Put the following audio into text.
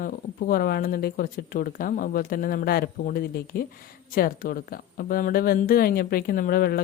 ഉപ്പ് കുറവാണെന്നുണ്ടെങ്കിൽ കുറച്ചിട്ട് കൊടുക്കാം. അതുപോലെ തന്നെ നമ്മുടെ അരപ്പും കൂടി ഇതിലേക്ക് ചേർത്ത് കൊടുക്കാം. അപ്പോൾ നമ്മുടെ വെന്ത് കഴിഞ്ഞപ്പോഴേക്കും നമ്മുടെ വെള്ളം.